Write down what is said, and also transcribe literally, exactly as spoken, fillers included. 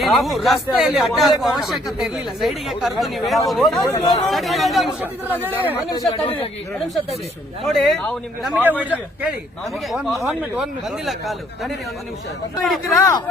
ನೀವು ರಸ್ತೆಯಲ್ಲಿ ಅಡ್ಡ ಹಾಕುವ ಅವಶ್ಯಕತೆ ಇರಲಿಲ್ಲ. ಸೈಡಿಗೆ ಕರೆದು ನೀವು ಹೇಳ್ಬೋದು. ತಡೀರಿ ಒಂದು ನಿಮಿಷ, ಒಂದು ನಿಮಿಷ ತಡೀರಿ, ಒಂದು ನಿಮಿಷ ತಡೀರಿ. ನೋಡಿ, ನಮಗೆ ಉಜ- ಕೇಳಿ, ನಮಗೆ ಬಂದಿಲ್ಲ ಕಾಲು. ತಡೀರಿ ಒಂದು ನಿಮಿಷ. ಹಿಡಿತೀರಾ?